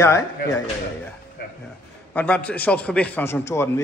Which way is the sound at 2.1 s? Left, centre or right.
Centre.